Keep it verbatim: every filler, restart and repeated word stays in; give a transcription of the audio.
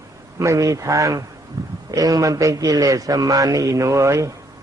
ไม่มีทาง เองมันเป็นกิเลสมานี่หนูเอ๋ย